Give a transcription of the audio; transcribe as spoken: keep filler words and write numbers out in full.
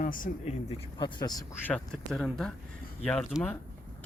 Bizans'ın elindeki Patras'ı kuşattıklarında yardıma